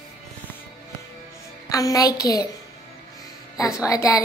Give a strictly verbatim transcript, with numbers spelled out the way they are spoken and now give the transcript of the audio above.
I make it. That's why Daddy.